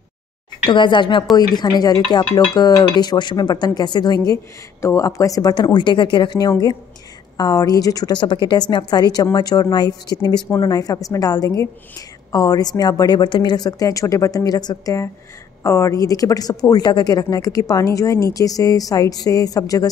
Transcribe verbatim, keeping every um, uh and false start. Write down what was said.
तो गाइस आज मैं आपको ये दिखाने जा रही हूँ कि आप लोग डिश वॉशर में बर्तन कैसे धोएंगे। तो आपको ऐसे बर्तन उल्टे करके रखने होंगे और ये जो छोटा सा बकेट है इसमें आप सारी चम्मच और नाइफ़, जितने भी स्पून और नाइफ़ आप इसमें डाल देंगे। और इसमें आप बड़े बर्तन भी रख सकते हैं, छोटे बर्तन भी रख सकते हैं। और ये देखिए, बट सबको उल्टा करके रखना है क्योंकि पानी जो है नीचे से साइड से सब जगह।